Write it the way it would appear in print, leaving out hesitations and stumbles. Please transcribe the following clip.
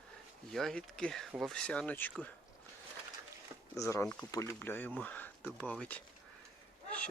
Ягідки в овсяночку. Зранку полюбляємо додати.